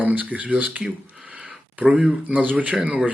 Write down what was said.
Зв'язків провів надзвичайно важливий.